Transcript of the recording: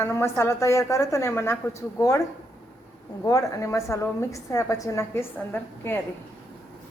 આનો મસાલો તૈયાર કર્યો હતો ને એમાં નાખું છું ગોળ. ગોળ અને મસાલો મિક્સ થયા પછી નાખીશ અંદર કેરી.